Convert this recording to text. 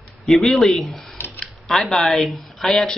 I actually